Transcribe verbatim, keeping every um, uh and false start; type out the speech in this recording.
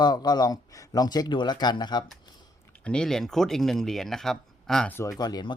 ก็ก็ลองลองเช็คดูแล้วกันนะครับ อันนี้เหรียญครุฑอีกหนึ่งเหรียญนะครับ อ่าสวยกว่าเหรียญเมื่อ